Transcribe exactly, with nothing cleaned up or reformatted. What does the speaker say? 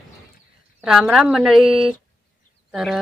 राम राम मंडळी. तर.